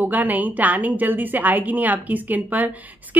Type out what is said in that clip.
होगा नहीं, टैनिंग जल्दी से आएगी नहीं आपकी स्किन पर। स्किन।